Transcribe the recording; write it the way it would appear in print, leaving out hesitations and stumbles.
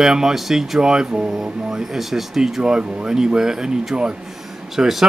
On my C drive or my SSD drive or anywhere, any drive. So it's